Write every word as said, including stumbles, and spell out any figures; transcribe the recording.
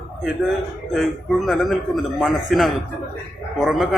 ഇത് ഇപ്പോഴും നിലനിൽക്കുന്നുണ്ട് മനസ്സിനകത്ത്. പുറമെ.